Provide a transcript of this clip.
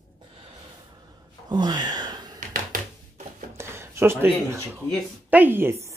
Ой. Що ж ти? Вареничек есть? Та есть.